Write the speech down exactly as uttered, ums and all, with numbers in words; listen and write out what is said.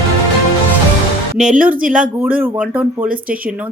నెల్లూరు జిల్లా Gudur one town police స్టేషన్ను.